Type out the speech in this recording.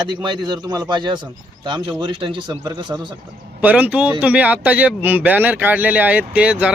अधिक माहिती जर तुम्हाला पाहिजे असेल तर आमच्या वरिष्ठांशी संपर्क साधू शकता. परंतु तुम्ही आता जे बॅनर काढलेले आहेत ते जरा.